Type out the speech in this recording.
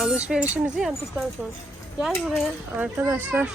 Alışverişimizi yaptıktan sonra gel buraya arkadaşlar.